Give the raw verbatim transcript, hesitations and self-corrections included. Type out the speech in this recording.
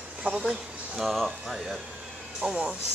Probably. No, not yet. Almost.